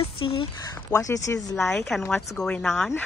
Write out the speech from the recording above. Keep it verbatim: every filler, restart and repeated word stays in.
See what it is like and what's going on.